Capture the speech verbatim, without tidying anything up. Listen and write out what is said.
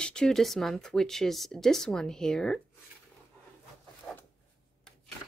Two this month, which is this one here.